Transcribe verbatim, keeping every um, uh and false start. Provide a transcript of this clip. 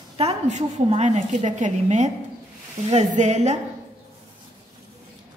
تعالوا نشوفوا معانا كده كلمات: غزالة.